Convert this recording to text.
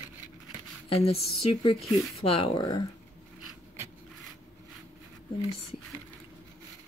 And this super cute flower. Let me see.